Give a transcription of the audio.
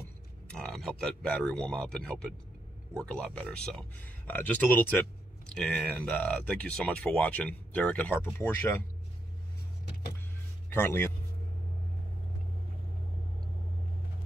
Help that battery warm up and help it work a lot better. So just a little tip. And thank you so much for watching. Derek at Harper Porsche. Currently.